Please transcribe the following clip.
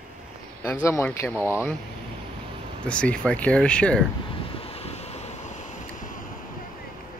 And someone came along to see if I care to share.